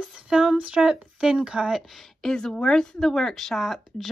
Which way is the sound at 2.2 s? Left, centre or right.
Centre.